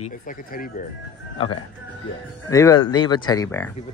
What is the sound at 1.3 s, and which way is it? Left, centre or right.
Speech, left.